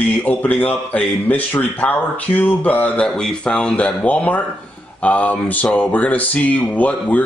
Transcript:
Be opening up a mystery PowerCube that we found at Walmart. So we're gonna see what we're